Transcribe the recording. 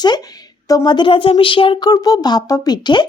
তোমাদের আজ আমি শেয়ার করব ভাপা পিঠে।